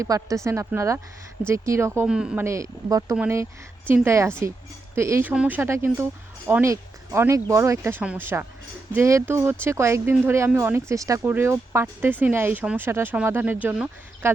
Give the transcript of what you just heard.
পারতেছেন আপনারা যে কী রকম মানে বর্তমানে চিন্তায় আছি। তো এই সমস্যাটা কিন্তু অনেক অনেক বড় একটা সমস্যা। যেহেতু হচ্ছে কয়েকদিন ধরে আমি অনেক চেষ্টা করেও পারতেছি না এই সমস্যাটা সমাধানের জন্য।